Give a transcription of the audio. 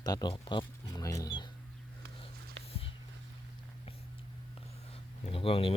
ตัดออกปั๊บนี่ พวกนี้